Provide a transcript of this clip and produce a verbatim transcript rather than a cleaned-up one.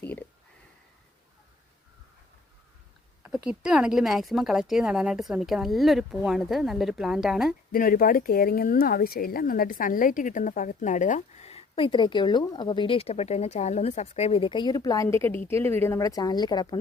Seed. അപ്പോൾ കിട്ടുകയാണെങ്കിൽ maximum collect ചെയ്ത് നടാനായിട്ട് ശ്രമിക്കുക. നല്ലൊരു പൂവാണിത്, നല്ലൊരു പ്ലാന്റാണ്. ഇതിനൊരുപാട് കെയറിംഗ് ഒന്നും ആവശ്യമില്ല. നന്നായിട്ട് സൺലൈറ്റ് കിട്ടുന്ന ഭാഗത്ത് നടുക. അപ്പോൾ ഇത്രയൊക്കെ ഉള്ളൂ. അപ്പോൾ വീഡിയോ ഇഷ്ടപ്പെട്ടു കഴിഞ്ഞാൽ ചാനലൊന്ന് സബ്സ്ക്രൈബ് ചെയ്തേക്കുക. ഈ ഒരു പ്ലാന്റിന്റെയൊക്കെ ഡീറ്റെയിൽഡ് വീഡിയോ നമ്മുടെ ചാനലിൽ കിടപ്പുണ്ട്.